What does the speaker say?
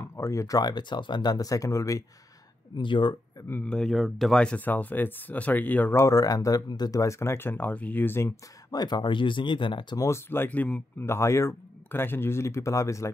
Or your drive itself. And then the second will be your device itself. It's sorry, your router and the device connection. Are you using Wi-Fi? Are you using Ethernet? So most likely the higher connection usually people have is like